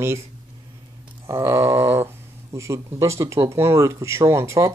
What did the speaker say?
If it busted to a point where it could show on top.